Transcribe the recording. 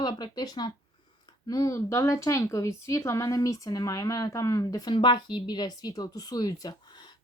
Практично, ну, далеченько від світла, у мене місця немає. У мене там дифенбахії біля світла тусуються.